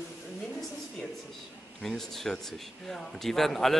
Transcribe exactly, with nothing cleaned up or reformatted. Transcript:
Mindestens vierzig. Mindestens vierzig. Ja. Und die werden alle